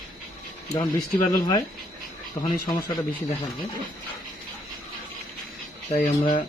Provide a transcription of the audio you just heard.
যখন বৃষ্টি বাদল হয় তখন এই সমস্যাটা বেশি দেখা যায়, তাই আমরা।